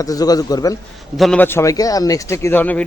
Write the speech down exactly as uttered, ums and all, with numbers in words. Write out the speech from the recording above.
সাথে যোগাযোগ করবেন। ধন্যবাদ সবাইকে। আর নেক্সটে কী ধরনের ভিডিও।